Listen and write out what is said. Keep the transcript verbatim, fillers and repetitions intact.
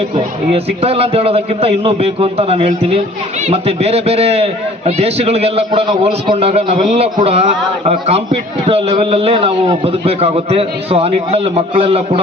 ಬೇಕು. ಈಗ ಸಿಗ್ತಾ ಇಲ್ಲ ಅಂತ ಹೇಳೋದಕ್ಕಿಂತ ಇನ್ನೂ ಬೇಕು ಅಂತ ನಾನು ಹೇಳ್ತೀನಿ. ಮತ್ತೆ ಬೇರೆ ಬೇರೆ ದೇಶಗಳಿಗೆಲ್ಲ ಕೂಡ ನಾವು ಹೋಲಿಸ್ಕೊಂಡಾಗ ನಾವೆಲ್ಲ ಕೂಡ ಕಾಂಪೀಟ್ ಲೆವೆಲಲ್ಲೇ ನಾವು ಬದುಕಬೇಕಾಗುತ್ತೆ. ಸೊ ಆ ನಿಟ್ಟಿನಲ್ಲಿ ಮಕ್ಕಳೆಲ್ಲ ಕೂಡ.